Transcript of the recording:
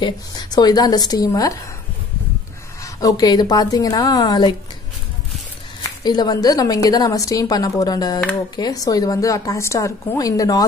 Okay, so இதுதான் அந்த steamer. Okay, இது பார்த்தீங்கன்னா லைக் இதில் வந்து நம்ம இங்கே தான் நம்ம ஸ்டீம் பண்ண போகிறோம் அந்த இது. ஓகே, ஸோ இது வந்து அட்டாச்சாக இருக்கும். இந்த.